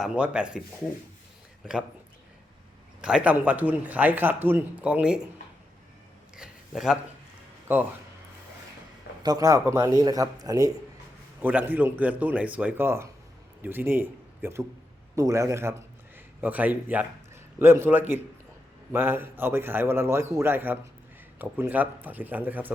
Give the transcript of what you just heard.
380 คู่ นะครับ ขายต่ำกว่าทุน ขายขาดทุนกองนี้ นะครับ ก็ คร่าวๆประมาณนี้นะครับ อันนี้ โกดังที่โรงเกลือตู้ไหนสวยก็ อยู่ที่นี่เกือบทุกตู้แล้วนะครับ ก็ใครอยากเริ่มธุรกิจ มาเอาไปขายวันละ100คู่ได้ครับ ขอบคุณครับ ฝากติดตามด้วยครับ